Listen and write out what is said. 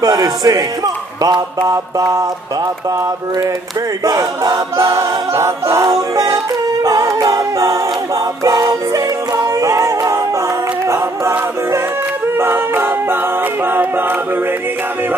Everybody sing. Come on. Ba ba ba ba ba Red. Very good. Ba ba ba ba ba Red. Ba ba ba ba ba Red. Ba ba ba ba ba Red. Ba ba ba ba ba Red. You got me.